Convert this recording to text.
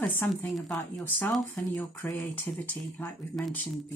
Something about yourself and your creativity, like we've mentioned.